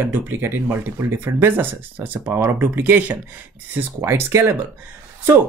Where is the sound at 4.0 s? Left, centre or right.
Right.